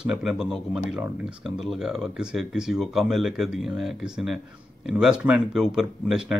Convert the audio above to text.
ने अपने बंदों को मनी लॉन्ड्रिंग के अंदर लगाया हुआ, किसी किसी को कामे लेकर दिए हुए हैं, किसी ने इन्वेस्टमेंट के ऊपर नेशनल।